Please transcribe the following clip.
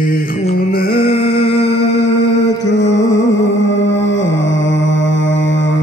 חונך.